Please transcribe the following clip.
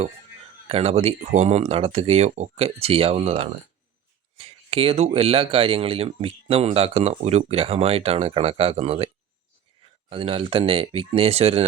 ഗണപതി ഹോമം നടത്തുകയോ ഒക്കെ ചെയ്യാവുന്നതാണ്. കേതു എല്ലാ കാര്യങ്ങളിലും വിഘ്നമുണ്ടാക്കുന്ന ഒരു ഗ്രഹമായിട്ടാണ് കണക്കാക്കുന്നത്. അതിനാൽ തന്നെ വിഘ്നേശ്വരൻ.